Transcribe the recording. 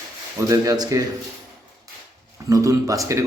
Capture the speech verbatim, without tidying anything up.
ওদেরকে আজকে নতুন বাস্কেটে।